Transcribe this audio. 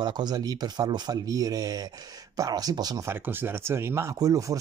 Quella cosa lì per farlo fallire, però si possono fare considerazioni, ma quello forse.